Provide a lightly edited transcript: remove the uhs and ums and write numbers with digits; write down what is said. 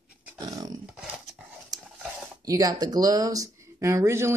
You got the gloves. Now originally